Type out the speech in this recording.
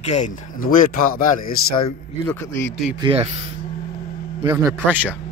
Again, and the weird part about it is, so you look at the DPF, we have no pressure.